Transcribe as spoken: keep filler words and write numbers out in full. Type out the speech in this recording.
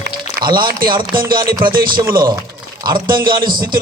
అలాంటి అర్థం కాని ప్రదేశంలో, అర్థం కాని స్థితిలో.